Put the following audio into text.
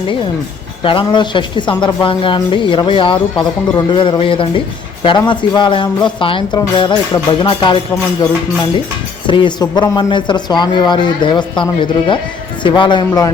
పెడనలో షష్ఠి సందర్భంగా అండి 26/11/2025 అండి. పెడన శివాలయంలో సాయంత్రం వేళ ఇక్కడ భజన కార్యక్రమం జరుగుతుందండి. శ్రీ సుబ్రహ్మణ్యేశ్వర స్వామి వారి దేవస్థానం ఎదురుగా శివాలయంలో.